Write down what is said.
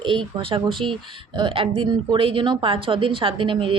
এই ঘষাঘষি একদিন করেই যেন 5-6 দিন 7 দিনে আমি।